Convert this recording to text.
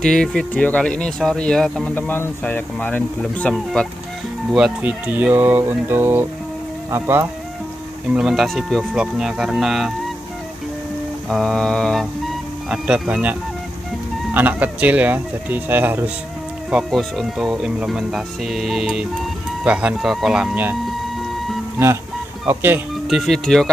Di video kali ini sorry ya teman-teman, saya kemarin belum sempat buat video untuk implementasi biofloknya karena ada banyak anak kecil ya, jadi saya harus fokus untuk implementasi bahan ke kolamnya. Nah, oke, di video